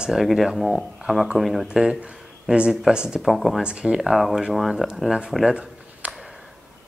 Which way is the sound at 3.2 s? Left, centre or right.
Centre.